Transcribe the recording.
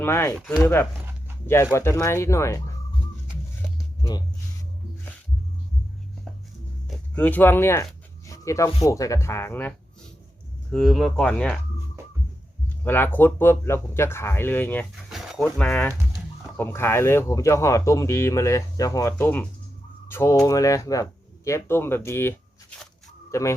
ไม้คือแบบใหญ่กว่าต้นไม้นิดหน่อย นี่ คือช่วงเนี้ยที่ต้องปลูกใส่กระถางนะ คือเมื่อก่อนเนี่ย เวลาคุดปุ๊บแล้วผมจะขายเลยไงคุดมา ผมขายเลย ผมจะห่อตุ้มดีมาเลย จะห่อตุ้มโชว์มาเลย แบบเก็บตุ้มแบบดี จะไม่